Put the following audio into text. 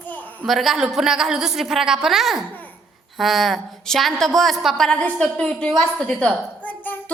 बरं घालू, पुन्हा घालू दुसरी फराक आपण. हा हा, शांत बस. पप्पाला दिसतं, टुई टुई वाजतं तिथं.